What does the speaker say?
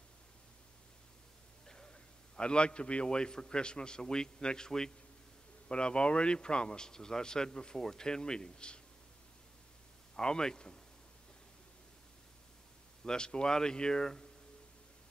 I'd like to be away for Christmas a week next week, but I've already promised, as I said before, 10 meetings. I'll make them. Let's go out of here.